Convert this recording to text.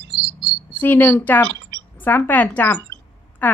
41 จับ 38 จับ